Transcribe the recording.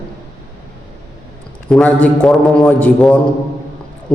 ওনার যে কর্মময় জীবন।